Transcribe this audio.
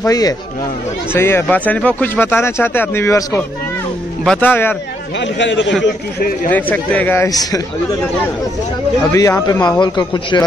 सही है, सही है। बादशाह को कुछ बताना चाहते हैं अपने व्यूअर्स को, बताओ यार। देख सकते हैं गाइस, अभी यहाँ पे माहौल का कुछ।